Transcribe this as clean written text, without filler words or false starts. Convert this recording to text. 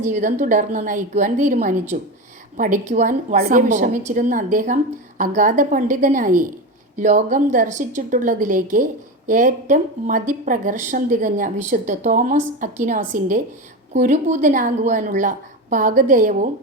ജീവിതം തുടർന്ന് നയിക്കുവാൻ തീരുമാനിച്ചു. പഠിക്കുവാൻ വളരെ വിഷമിച്ചിരുന്ന അദ്ദേഹം അഗാധ പണ്ഡിതനായി. ലോകം ദർശിച്ചിട്ടുള്ളതിലേക്ക് ഏറ്റവും മതിപ്രകർഷം തികഞ്ഞ വിശുദ്ധ തോമസ് അക്വിനാസിന്റെ ഗുരുഭൂതനാകുവാനുള്ള ഭാഗധേയവും.